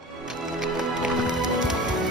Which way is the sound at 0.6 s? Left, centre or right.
Centre.